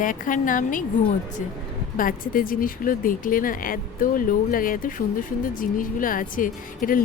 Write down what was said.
দেখার নাম নেই, ঘুমোচ্ছে। বাচ্চাদের জিনিসগুলো দেখলে না এত লোভ লাগে, এত সুন্দর সুন্দর জিনিসগুলো আছে। এটা।